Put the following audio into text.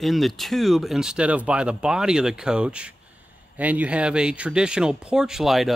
In the tube instead of by the body of the coach, and you have a traditional porch light.